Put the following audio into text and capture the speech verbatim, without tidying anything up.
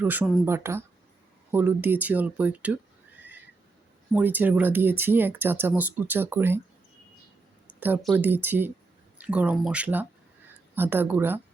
রসুন বাটা, হলুদ দিয়েছি অল্প একটু, মরিচের গুঁড়া দিয়েছি এক চা চামচ উঁচা করে। তারপর দিয়েছি গরম মশলা, আদা গুঁড়া।